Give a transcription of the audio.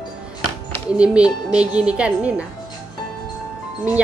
Ini Maggi ni kan, ni nah. Minyak.